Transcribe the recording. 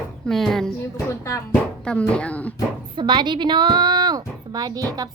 แม่น มีเป็นคนตำ ตำเมียง สบายดีพี่น้อง สบายดีกับ